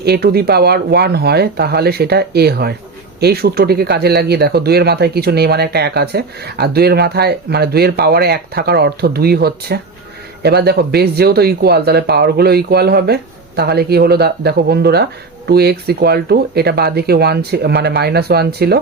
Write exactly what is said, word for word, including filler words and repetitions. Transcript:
A to the power one হয়, তাহলে সেটা এ হয়। এই সূত্রটিকে কাজে লাগিয়ে দেখো, দুইয়ের মাথায় কিছু নেই মানে একটা এক আছে, আর দুইয়ের মাথায় মানে দুইয়ের পাওয়ারে এক থাকার অর্থ দুই হচ্ছে। এবার দেখো, বেস যেহেতু ইকুয়াল, তাহলে পাওয়ারগুলো ইকুয়াল হবে। তাহলে কি হলো? দা- দেখো বন্ধুরা, two x equal to, এটা বাঁ দিকে ওয়ান মানে মাইনাস ওয়ান ছিল।